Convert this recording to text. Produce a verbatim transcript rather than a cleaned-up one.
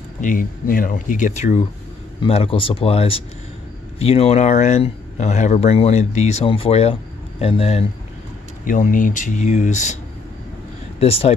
You, you know, you get through medical supplies. If you know an R N, uh, have her bring one of these home for you, and then you'll need to use this type.